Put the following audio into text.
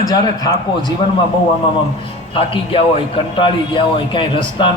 જ્યારે થાકો જીવનમાં, બહુ આમ આમ થાકી ગયા હોય, કંટાળી ગયા હોય, ક્યાંય રસ્તા.